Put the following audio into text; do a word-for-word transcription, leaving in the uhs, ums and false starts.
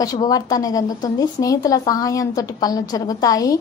శుభవార్త అనేది అందుతుంది. స్నేహితుల సహాయంతో పనులు జరుగుతాయి.